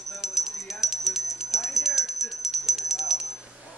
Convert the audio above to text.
Medalist DS with Stein Eriksen. Wow.